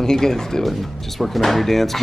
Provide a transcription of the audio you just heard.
What are you guys doing? Just working on your dance